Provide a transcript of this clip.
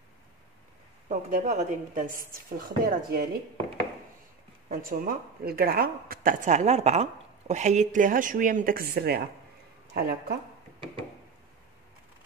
Donc دابا غادي نبدا نستف الخضيره ديالي. هانتوما القرعة قطعتها على 4 وحيدت ليها شوية من داك الزريعه بحال هكا.